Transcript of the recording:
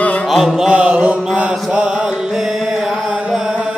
Allahumma salli ala.